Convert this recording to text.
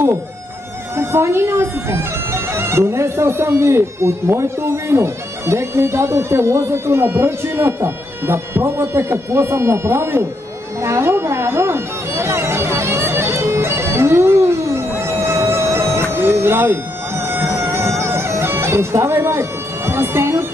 Какво ни носите? Донесъл съм ви от моето вино. Дек ми дадохте лозето на бръчината. Да пробвате какво съм направил. Браво, браво! И здрави! Прощавай, майко! Простено.